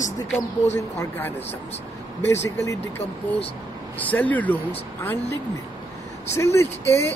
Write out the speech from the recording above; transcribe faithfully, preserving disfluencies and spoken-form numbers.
Decomposing organisms basically decompose cellulose and lignin. Silrich A.